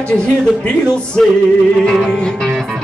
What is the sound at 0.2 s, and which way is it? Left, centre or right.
Music, centre.